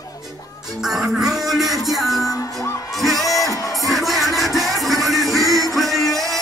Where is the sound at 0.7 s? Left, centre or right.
Centre.